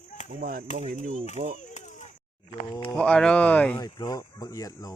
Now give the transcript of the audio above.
บังมาดมองเห็นอยู่เพราะ เพราะอะไร เพราะบังเอียดหล่อ